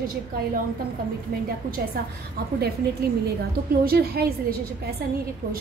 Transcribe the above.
का, ये long term commitment या कुछ ऐसा आपको डेफिनेटली मिलेगा। तो क्लोजर है इस रिलेशनशिप का, ऐसा नहीं है कि क्लोजर।